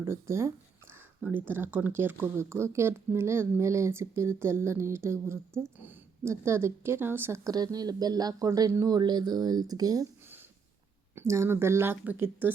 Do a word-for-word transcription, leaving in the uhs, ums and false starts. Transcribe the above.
ಬಿಡುತ್ತೆ. ನೋಡಿ, ಈ ಥರ ಹಾಕ್ಕೊಂಡು ಕೇರ್ಕೋಬೇಕು. ಕೇರ್ದ ಮೇಲೆ ಅದ್ರ ಮೇಲೆ ಏನು ಸಿಪ್ಪೆ ಇರುತ್ತೆ ಎಲ್ಲ ನೀಟಾಗಿ ಬರುತ್ತೆ. ಮತ್ತು ಅದಕ್ಕೆ ನಾವು ಸಕ್ಕರೆನ ಇಲ್ಲ ಬೆಲ್ಲ ಹಾಕ್ಕೊಂಡ್ರೆ ಇನ್ನೂ ಒಳ್ಳೆಯದು ಹೆಲ್ತ್ಗೆ. ನಾನು ಬೆಲ್ಲ ಹಾಕಬೇಕಿತ್ತು.